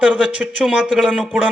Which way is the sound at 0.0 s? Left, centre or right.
Right.